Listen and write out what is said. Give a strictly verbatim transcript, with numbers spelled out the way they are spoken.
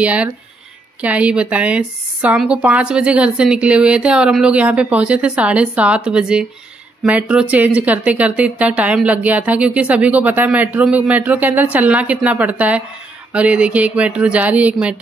यार क्या ही बताएं, शाम को पाँच बजे घर से निकले हुए थे और हम लोग यहाँ पे पहुँचे थे साढ़े सात बजे। मेट्रो चेंज करते करते इतना टाइम लग गया था, क्योंकि सभी को पता है मेट्रो में मेट्रो के अंदर चलना कितना पड़ता है। और ये देखिए एक मेट्रो जा रही है, एक मेट्रो।